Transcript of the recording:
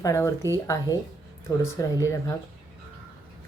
पानावरती आहे थोडंसं राहिलेला भाग.